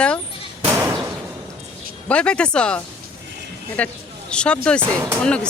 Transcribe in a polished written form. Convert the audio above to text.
ভয় পাইতেছ? এটা শব্দ হয়েছে অন্য কিছু।